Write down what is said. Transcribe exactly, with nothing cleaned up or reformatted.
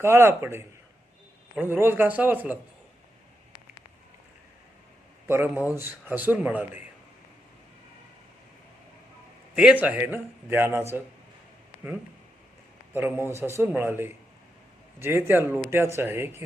काळा पडेल, म्हणून रोज घासावाच लागतो. परमहंस हसून म्हणाले, तेच आहे ना ध्यानाचं? हं? परमहंस हसून म्हणाले, जे त्या लोट्याचं आहे की.